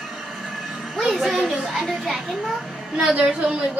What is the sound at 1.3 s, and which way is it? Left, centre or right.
A child's voice, centre.